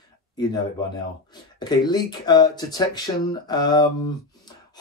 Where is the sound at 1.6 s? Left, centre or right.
Centre.